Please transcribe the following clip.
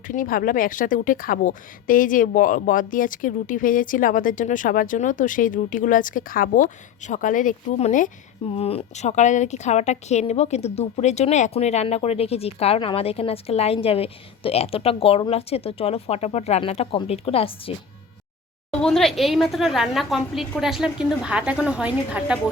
উঠিনি, ভাবলাম একসাথে উঠে খাবো। তো এই যে বড়দি আজকে রুটি ভেজেছিল আমাদের জন্য, সবার জন্য, তো সেই রুটিগুলো আজকে খাবো। সকালের একটু মানে সকালের আর কি খাবারটা খেয়ে নেবো, কিন্তু দুপুরের জন্য এখনই রান্না করে রেখেছি, কারণ আমাদের এখানে আজকে লাইন যাবে, তো এতটা গরম লাগছে। তো চলো ফটাফট রান্নাটা কমপ্লিট করে আসছি। তো বন্ধুরা, এইমাত্র রান্না কমপ্লিট করে আসলাম, কিন্তু ভাত এখনও হয়নি, ভাতটা।